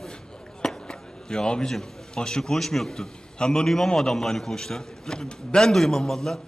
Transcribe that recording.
Ya abicim, başka koğuş mu yoktu? Hem ben uyumam o adamla aynı koğuşta. Ben de uyumam valla.